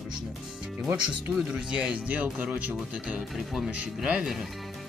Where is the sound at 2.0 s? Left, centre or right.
Right.